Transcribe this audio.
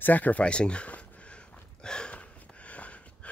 Sacrificing.